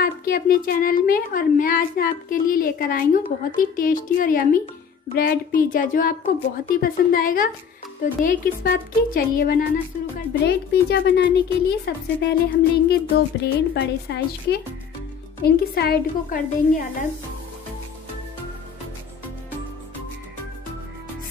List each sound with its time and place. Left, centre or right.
0.0 s a woman's voice: left